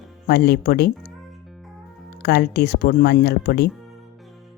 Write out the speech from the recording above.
മല്ലിപ്പൊടി, 1/4 ടീസ്പൂൺ മഞ്ഞൾപ്പൊടി.